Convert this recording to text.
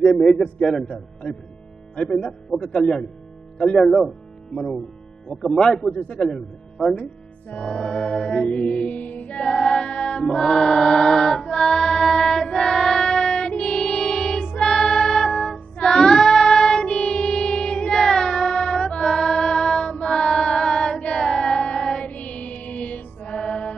ఇదే major scale అంటారు. అయిపోయిందా? ఒక కళ్యాణి, కళ్యాణ్లో మనం ఒక మా ఎక్కువ చేస్తే కళ్యాణి పాడండి. సారీ మా ప ద ని స సా ని ద ప మ గ రి స.